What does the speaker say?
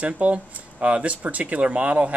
Simple. This particular model